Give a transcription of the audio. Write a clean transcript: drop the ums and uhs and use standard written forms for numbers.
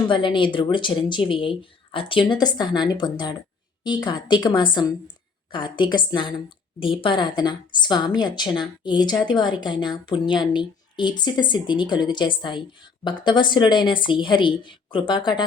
వల్లనే ధ్రువుడు చిరంజీవి అయి అత్యున్నత స్థానాన్ని పొందాడు. ఈ కార్తీక మాసం కార్తీక స్నానం, దీపారాధన, స్వామి అర్చన ఏ జాతి వారికైనా పుణ్యాన్ని, ఈప్సిత సిద్ధిని కలుగజేస్తాయి. భక్తవత్సలుడైన శ్రీహరి కృపాకటాక్ష.